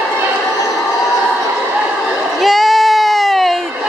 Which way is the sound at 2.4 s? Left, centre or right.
Centre.